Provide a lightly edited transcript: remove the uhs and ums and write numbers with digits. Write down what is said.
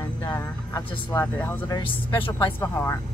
And I just love it. It holds a very special place in my heart.